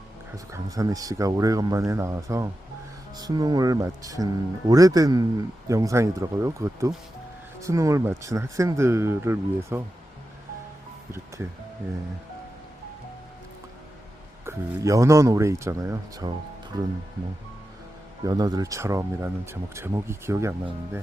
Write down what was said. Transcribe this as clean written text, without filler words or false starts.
가수 강산에 씨가 오래간만에 나와서 수능을 마친 오래된 영상이더라고요. 그것도 수능을 마친 학생들을 위해서 이렇게, 예, 그 연어 노래 있잖아요. 저 푸른 뭐 연어들처럼이라는 제목이 기억이 안 나는데.